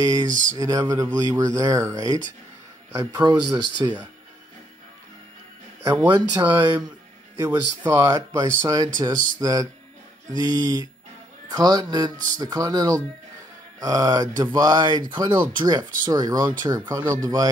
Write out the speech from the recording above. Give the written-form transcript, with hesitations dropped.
Inevitably were there, right? I prose this to you. At one time, it was thought by scientists that the continents, the continental divide, continental drift, sorry, wrong term, continental divide.